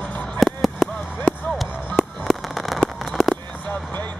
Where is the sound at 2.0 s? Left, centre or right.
Centre.